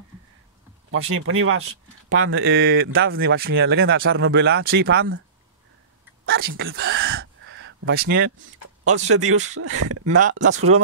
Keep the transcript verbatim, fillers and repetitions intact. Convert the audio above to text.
Właśnie ponieważ pan y, dawny właśnie legenda Czarnobyla, czyli pan Marcin Krupa, właśnie odszedł już na zasłużoną.